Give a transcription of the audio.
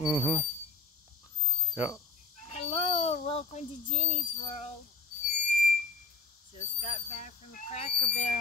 Mm-hmm. Yeah. Hello, welcome to Jeannie's World. Just got back from Cracker Barrel.